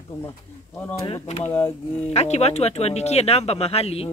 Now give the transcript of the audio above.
Aki watu watuandikie namba mahali.